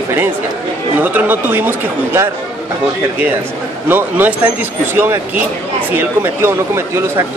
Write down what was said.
Diferencia. Nosotros no tuvimos que juzgar a Jorge Arguedas. No está en discusión aquí si él cometió o no cometió los actos.